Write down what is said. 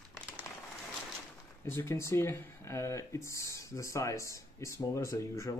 As you can see, the size is smaller than usual.